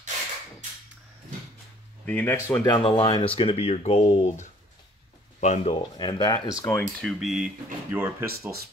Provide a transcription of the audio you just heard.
The next one down the line is going to be your gold bundle, and that is going to be your pistol.